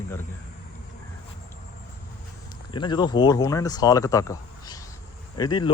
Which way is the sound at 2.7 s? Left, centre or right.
Centre.